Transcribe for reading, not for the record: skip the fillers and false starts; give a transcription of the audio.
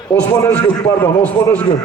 Osman Özgür, pardon, Osman Özgür.